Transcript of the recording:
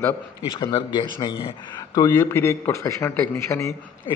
इसके अंदर गैस नहीं है। तो ये फिर एक प्रोफेशनल टेक्नीशियन ही।